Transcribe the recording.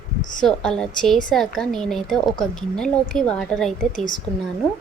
So అలా చేశాక నేనైతే ఒక గిన్నెలోకి వాటర్ అయితే తీసుకున్నాను.